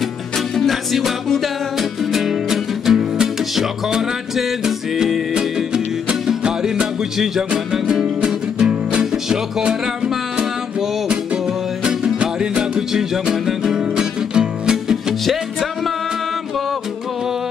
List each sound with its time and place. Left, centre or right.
0.6 s music: centre; by 10.4 s right
11.8 s music: centre